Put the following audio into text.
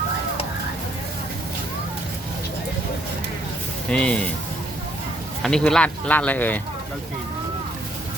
นี่ อันนี้คือราดอะไรเอ่ย เราจีน